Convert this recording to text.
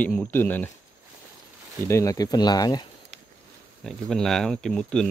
Mú tườn này này. Thì đây là cái phần lá nhé. Đấy, cái phần lá cái mú tườn.